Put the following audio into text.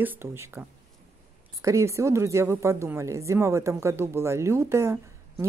Листочка. Скорее всего, друзья, вы подумали, зима в этом году была лютая, не